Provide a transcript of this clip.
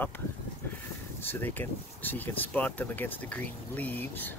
So you can spot them against the green leaves.